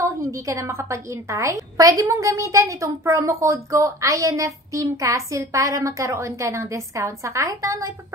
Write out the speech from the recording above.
Hindi ka na makapag-intay. Pwede mong gamitin itong promo code ko, INF Team Castle, para magkaroon ka ng discount sa kahit ano.